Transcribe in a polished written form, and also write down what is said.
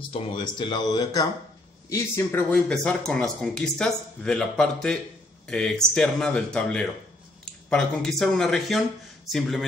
Los tomo de este lado de acá. Y siempre voy a empezar con las conquistas de la parte externa del tablero. Para conquistar una región, simplemente